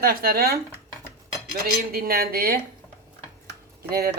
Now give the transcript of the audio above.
Arkadaşlarım, böreğim dinlendi. Yine de.